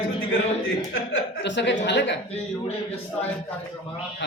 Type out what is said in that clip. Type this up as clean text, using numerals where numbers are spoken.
तसं काही झालं का? ते एवढे व्यस्त आहेत कार्यक्रमात.